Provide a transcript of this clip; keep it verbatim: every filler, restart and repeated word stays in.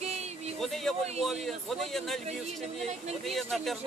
Києві, Вони є во Львові, вони є на Львівщині, вони є на Тернополі.